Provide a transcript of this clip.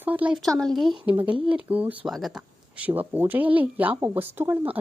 For life ಚಾನಲ್ಗೆ ನಿಮಗೆಲ್ಲರಿಗೂ ಸ್ವಾಗತ. ಶಿವಪೂಜೆಯಲ್ಲಿ ಯಾವ ವಸ್ತುಗಳನ್ನು